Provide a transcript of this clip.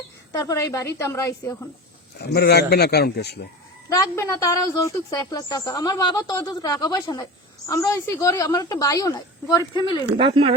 তারপরে এই বাড়িতে আমরা আইছি এখন। আমরা রাখবে না, কারণ কি আসলে? রাখবে না, তারাও যৌতুক চায় 1 লাখ টাকা। আমার বাবা তো অত টাকা পয়সা নাই, আমরা হইছি গরিব, আমার একটা ভাইও নাই, গরিব ফ্যামিলি। বাপ মা।